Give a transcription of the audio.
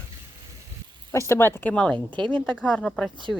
Бачите, має такий маленький, він так гарно працює.